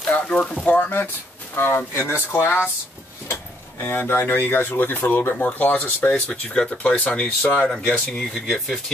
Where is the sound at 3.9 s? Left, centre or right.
Left.